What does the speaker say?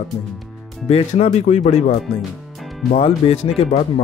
नहीं, बेचना भी कोई बड़ी बात नहीं। माल बेचने के बाद।